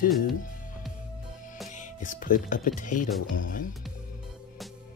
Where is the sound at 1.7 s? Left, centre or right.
Left.